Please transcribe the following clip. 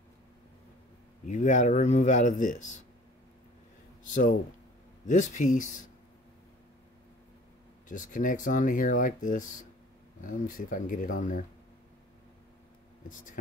You got to remove out of this. So this piece just connects onto here like this. Let me see if I can get it on there. It's